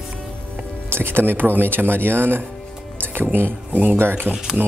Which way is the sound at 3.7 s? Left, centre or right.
Right.